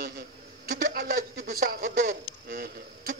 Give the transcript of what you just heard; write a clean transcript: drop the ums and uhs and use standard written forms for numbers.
Tudde Alaaji Ibou Sakho doom. Tudde.